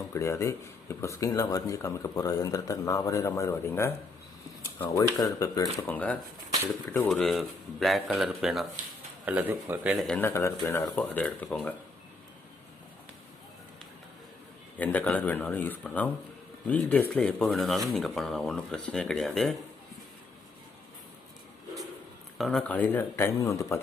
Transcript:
கிடையாது. இப்போ ஸ்க்ரீனில் வரைஞ்சி காமிக்க போகிற எந்திரத்தை நான் வரைகிற மாதிரி வரைங்க. White colour paper எடுத்துக்கோங்க. எடுத்துக்கிட்டு ஒரு பிளாக் கலர் பேனா அல்லது உங்கள் கையில் என்ன கலர் பேனா இருக்கோ அதை எடுத்துக்கோங்க. எந்த கலர் வேணாலும் யூஸ் பண்ணலாம். வீக் டேஸில் எப்போ வேணும்னாலும் நீங்கள் பண்ணலாம், ஒன்றும் பிரச்சனையே கிடையாது. ஆனால் காலையில் டைமிங் வந்து